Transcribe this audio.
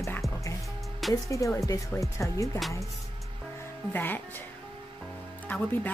Back, okay? This video is basically to tell you guys that I will be back.